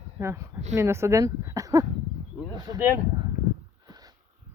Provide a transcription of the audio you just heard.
Мінус один. Мінус один.